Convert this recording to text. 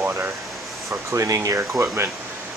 Water for cleaning your equipment.